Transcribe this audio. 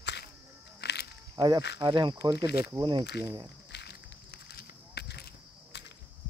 अरे हम खोल के देखबो नहीं किए यार।